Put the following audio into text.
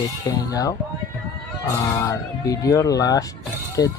দেখে যাও। আর ভিডিওর লাস্টে।